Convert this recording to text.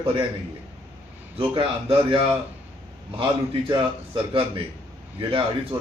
पर्याय नाहीये. जो काय अंधार या महालुटीच्या सरकारने गेल्या 2.5